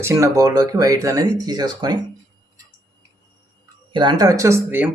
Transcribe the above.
చిన్న బౌల్లోకి వైట్ అనేది తీసేసుకొని ఇలా అంటే వచ్చేస్తుంది, ఏం.